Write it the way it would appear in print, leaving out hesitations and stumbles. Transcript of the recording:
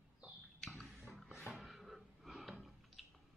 (no speech)